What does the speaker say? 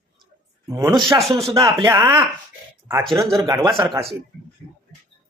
मनुष्य असून सुद्धा आपल्या आचरण जर गाढवासारखं असेल.